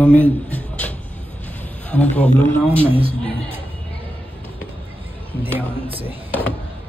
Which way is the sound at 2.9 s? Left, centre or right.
Right.